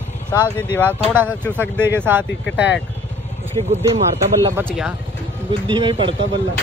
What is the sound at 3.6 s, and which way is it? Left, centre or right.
Speech, right.